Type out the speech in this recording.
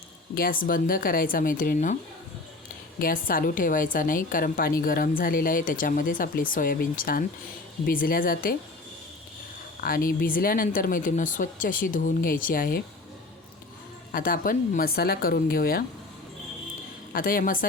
Gas बंद करायचा मैत्रिणींनो, गॅस चालू ठेवायचा नाही, कारण पाणी गरम झालेलं आहे, त्याच्यामध्येच आपली सोयाबीन छान भिजल्या जाते. आणि भिजल्यानंतर मैत्रिणींनो स्वच्छ अशी धुवून घ्यायची आहे. आता आपण मसाला करून घेऊया. आता या मसाल्यात.